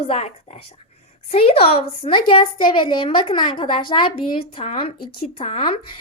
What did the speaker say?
Arkadaşlar. Sayı doğrusunu gösterelim. Bakın arkadaşlar, 1 tam, 2 tam.